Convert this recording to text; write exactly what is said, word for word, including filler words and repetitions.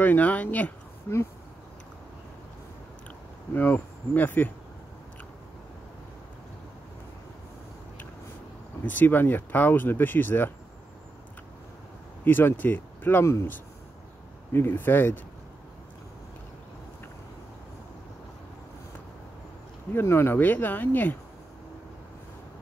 That, aren't you? Hmm? Well, Murphy. I can see one of your pals in the bushes there. He's onto plums. You're getting fed. You're not away at that, aren't you?